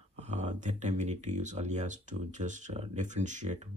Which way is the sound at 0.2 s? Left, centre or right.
Right.